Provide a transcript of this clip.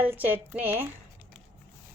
Chutney.